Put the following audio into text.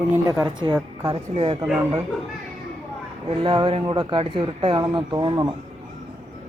കുഞ്ഞിന്റെ കരച്ചിൽ കേൾക്കുന്നുണ്ട്. എല്ലാവരും കൂടെ കടിച്ചുരുട്ടയാണെന്ന് തോന്നണം.